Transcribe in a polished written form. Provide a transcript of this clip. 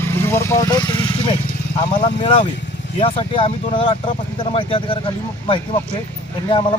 त्याची work order, त्याची estimate आम्हाला मिळावी यासाठी आम्ही 2018पासून त्यांना माहिती अधिकाराखाली माहिती मागतोय. त्यांनी आम्हाला.